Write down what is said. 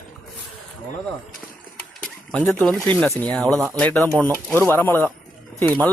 அவ்வளோதான். மஞ்சத்தூள் வந்து கிருமி நாசினியா, அவ்வளோதான். லைட்டாக தான் போடணும். ஒரு வரமிளகா சரி.